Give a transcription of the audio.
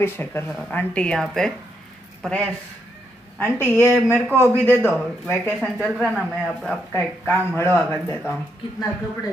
से कर रहा हूँ। आंटी यहाँ पे प्रेस। आंटी ये मेरे को अभी दे दो, वैकेशन चल रहा है ना, मैं अब आपका एक काम हड़वा कर देता हूँ। कितना कपड़े।